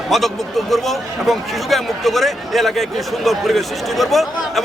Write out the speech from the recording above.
মাদক মুক্ত করব এবং শিশু গ্যাং মুক্ত করে এলাকায় একটি সুন্দর পরিবেশ সৃষ্টি করব।